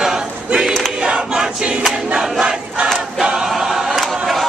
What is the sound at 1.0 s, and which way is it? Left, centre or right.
Choir, centre.